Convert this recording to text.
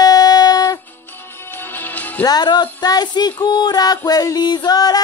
La rotta è sicura, quell'isola.